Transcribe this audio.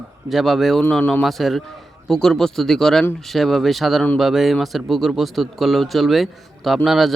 যেভাবে অন্য অন্য মাছের পুকুর প্রস্তুতি করেন সেভাবে সাধারণভাবে এই মাছের পুকুর প্রস্তুত করলেও চলবে। তো আপনারা।